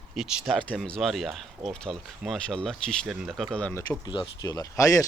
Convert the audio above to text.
İç tertemiz var ya ortalık. Maşallah çişlerinde kakalarında çok güzel tutuyorlar. Hayır.